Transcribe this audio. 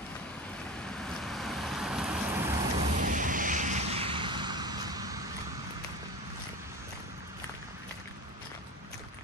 (no speech)